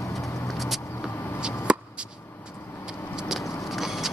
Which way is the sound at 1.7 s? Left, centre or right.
Centre.